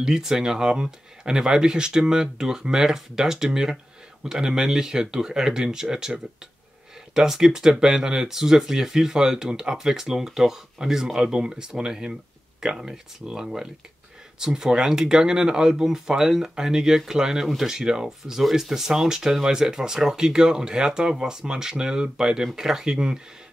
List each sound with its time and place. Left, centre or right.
0.0 s speech: centre